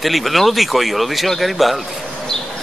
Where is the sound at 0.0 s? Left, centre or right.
Centre.